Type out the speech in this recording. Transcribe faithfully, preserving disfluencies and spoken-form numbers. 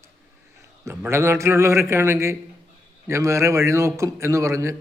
നമ്മുടെ നാട്ടിലുള്ളവരൊക്കെ ആണെങ്കിൽ ഞാൻ വേറെ വഴി നോക്കും എന്ന് പറഞ്ഞ്.